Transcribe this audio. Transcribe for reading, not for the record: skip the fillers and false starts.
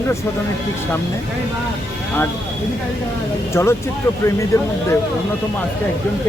সদনের ঠিক সামনে। আর চলচ্চিত্র প্রেমীদের মধ্যে অন্যতম আজকে একজনকে।